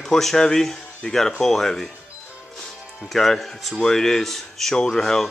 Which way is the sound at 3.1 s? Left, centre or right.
Centre.